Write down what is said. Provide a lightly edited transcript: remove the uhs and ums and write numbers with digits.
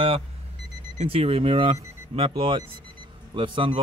Interior mirror, map lights, left sun